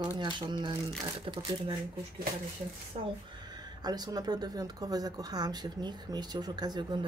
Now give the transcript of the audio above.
Ponieważ te papiery na rynku już kilka miesięcy są, ale są naprawdę wyjątkowe, zakochałam się w nich. Mieliście już okazję oglądać.